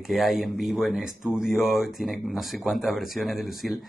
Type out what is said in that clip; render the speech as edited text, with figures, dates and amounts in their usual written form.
Que hay en vivo, en estudio, tiene no sé cuántas versiones de Lucille.